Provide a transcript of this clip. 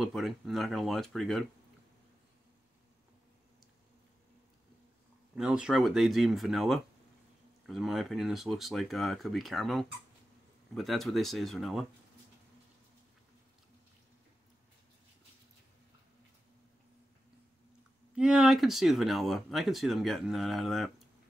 Pudding. I'm not going to lie, it's pretty good. Now let's try what they deem vanilla. Because in my opinion, this looks like it could be caramel. But that's what they say is vanilla. Yeah, I could see the vanilla. I could see them getting that out of that.